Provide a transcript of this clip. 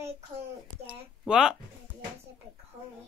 Big hole, yeah. What? Maybe there's a big hole.